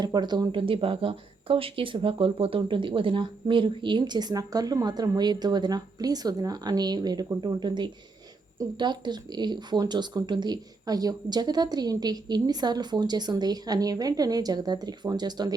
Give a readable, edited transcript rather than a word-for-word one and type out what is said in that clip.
ఏర్పడుతూ ఉంటుంది బాగా. కౌశికి స్పృహ కోల్పోతూ ఉంటుంది. వదిన, మీరు ఏం చేసినా కళ్ళు మాత్రం మోయొద్దు వదిన, ప్లీజ్ వదిన అని వేడుకుంటూ ఉంటుంది. డాక్టర్ ఫోన్ చూసుకుంటుంది. అయ్యో జగదాత్రి ఏంటి ఇన్నిసార్లు ఫోన్ చేస్తుంది అని వెంటనే జగదాత్రికి ఫోన్ చేస్తుంది.